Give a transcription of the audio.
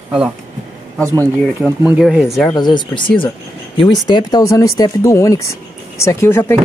Olha lá. As mangueiras aqui, mangueira reserva, às vezes precisa. E o step tá usando o step do Onix. Esse aqui eu já peguei.